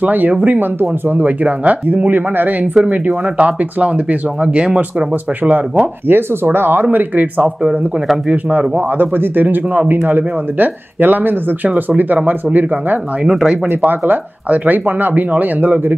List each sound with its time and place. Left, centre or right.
0.0 s speech: right
0.6 s speech: right
1.2 s speech: right
2.0 s speech: right
2.6 s speech: right
6.0 s speech: right
8.7 s speech: right
13.3 s speech: centre
13.8 s speech: right